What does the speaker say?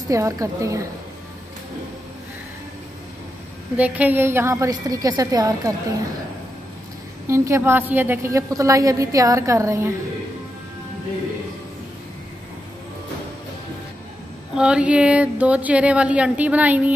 तैयार करते हैं। देखें ये यहाँ पर इस तरीके से तैयार करते हैं। इनके पास ये देखें ये पुतला ये भी तैयार कर रहे हैं। और ये दो चेहरे वाली आंटी बनाई हुई।